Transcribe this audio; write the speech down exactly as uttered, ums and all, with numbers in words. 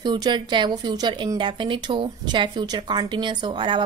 Future चाहे वो future indefinite हो, चाहे फ्यूचर कॉन्टिन्यूस हो। और अब।